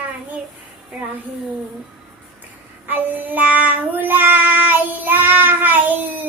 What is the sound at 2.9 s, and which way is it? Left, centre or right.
Child singing, right.